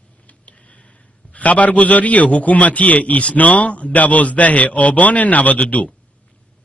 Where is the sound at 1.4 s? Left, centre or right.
Left.